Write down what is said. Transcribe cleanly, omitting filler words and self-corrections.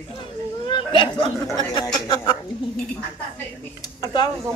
That's more than I can handle. I thought I was gonna.